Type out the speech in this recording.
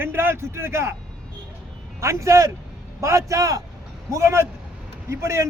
என்றால் சுற்றிருக்கா. அன்சர், பாட்சா, முகமது இப்படி.